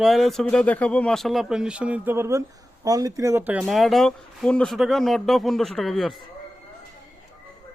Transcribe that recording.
রয়্যালের ছবিটাও দেখাবো, মাশাআল্লাহ আপনারা নিঃসন্দেহে নিতে পারবেন। অনলি 3000 টাকা। মায়াটাও 1500 টাকা, নটটাও 1500 টাকা ভিউয়ার্স।